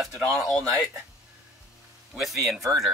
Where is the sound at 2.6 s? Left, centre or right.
Right.